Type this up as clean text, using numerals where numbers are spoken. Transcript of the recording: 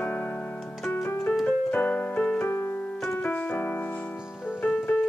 (no speech)